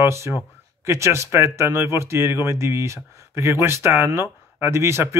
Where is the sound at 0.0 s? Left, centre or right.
Right.